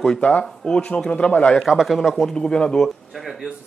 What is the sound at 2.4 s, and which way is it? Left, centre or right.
Speech, centre.